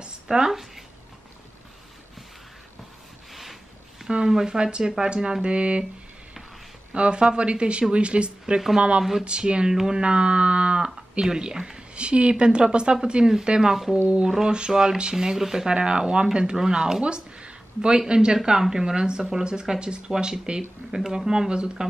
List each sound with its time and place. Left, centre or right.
0.0 s a sound: centre
0.5 s speech: centre
4.3 s speech: centre
4.6 s speech: right
6.9 s speech: right
8.5 s speech: centre
9.2 s speech: right
10.0 s speech: right
11.9 s speech: right